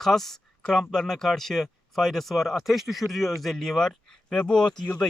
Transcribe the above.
Kas kramplarına karşı faydası var. Ateş düşürücü özelliği var. Ve bu ot yılda